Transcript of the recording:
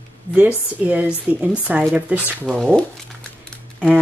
This is the inside of the scroll.